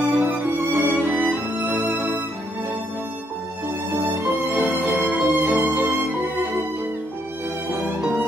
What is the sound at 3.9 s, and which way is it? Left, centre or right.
Music, right.